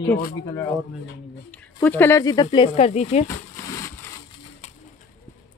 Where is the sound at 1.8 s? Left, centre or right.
Centre; by 3.2 s left.